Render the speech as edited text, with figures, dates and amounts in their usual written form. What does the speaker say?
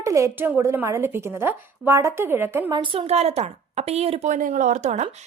ഏറ്റവും കൂടുതൽ മഴ ലഭിക്കുന്നത് വടക്ക് കിഴക്കൻ മൺസൂൺ കാലത്താണ്. അപ്പോൾ ഈ ഒരു പോയിന്റ് നിങ്ങൾ ഓർത്തോണം.